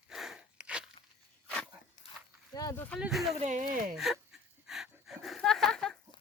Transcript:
야, 너 살려주려고 그래.